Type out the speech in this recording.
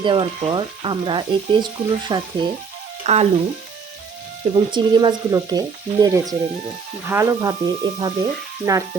দেওয়ার পর আমরা এই পেস্টগুলোর সাথে আলু এবং চিংড়ি মাছগুলোকে নেড়ে চেড়ে নিব। ভালোভাবে এভাবে নাড়তে।